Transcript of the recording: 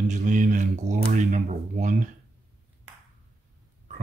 Evangeline and Glory number 1.